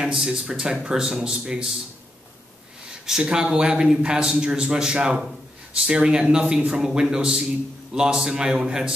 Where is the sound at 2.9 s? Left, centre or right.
Centre.